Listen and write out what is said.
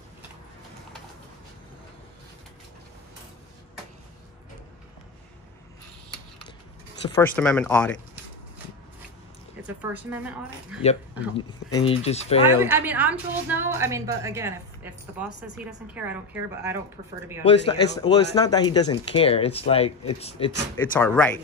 It's a First Amendment audit. It's a First Amendment audit? Yep. And you just failed. I mean, I'm told no. I mean, but again, if the boss says he doesn't care, I don't care, but I don't prefer to be on video. It's not that he doesn't care. It's like, it's our right.